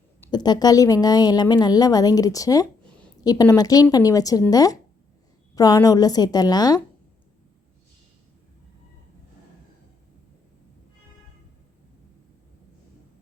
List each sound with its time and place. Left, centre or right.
0.2 s a woman's voice: centre